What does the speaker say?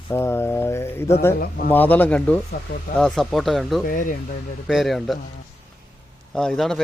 ഇതെന്ത് മാതളം കണ്ടു, സപ്പോട്ട കണ്ടു, പേരയുണ്ട്. ഇതാണ്.